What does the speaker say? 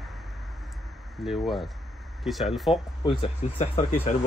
اللي هو هذا كيشعل الفوق والتحت، التحت راه كيشعل.